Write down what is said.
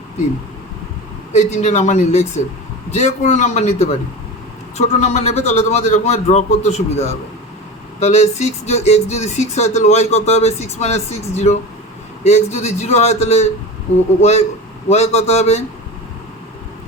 3। এই তিনটে নাম্বার নিলে এক্সের যে কোনো নাম্বার নিতে পারি, ছোটো নাম্বার নেবে, তাহলে তোমাদের এরকম ড্র করতে সুবিধা হবে। তাহলে সিক্স, এক্স যদি 6 হয়, তাহলে ওয়াই কত হবে? 6 minus 6, 0। X যদি 0 হয়, তাহলে ওয়াই কত হবে?